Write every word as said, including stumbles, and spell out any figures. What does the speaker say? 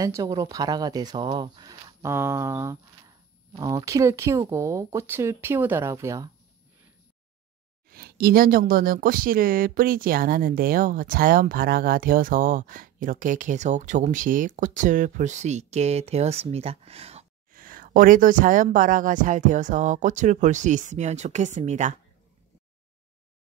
자연적으로 발화가 돼서 어, 어, 키를 키우고 꽃을 피우더라고요. 이 년 정도는 꽃씨를 뿌리지 않았는데요. 자연 발화가 되어서 이렇게 계속 조금씩 꽃을 볼 수 있게 되었습니다. 올해도 자연 발화가 잘 되어서 꽃을 볼 수 있으면 좋겠습니다.